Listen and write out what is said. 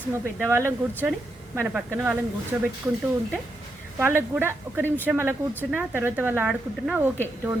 పెద్దవాళ్ళని కూర్చొని మన పక్కన వాళ్ళని కూర్చోబెట్టుకుంటూ ఉంటే వాళ్ళకు కూడా ఒక నిమిషం అలా కూర్చున్నా తర్వాత వాళ్ళు ఆడుకుంటున్నా ఓకే, don't.